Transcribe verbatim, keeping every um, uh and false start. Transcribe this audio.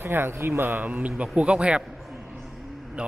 Khách hàng khi mà mình vào cua góc hẹp. Đó.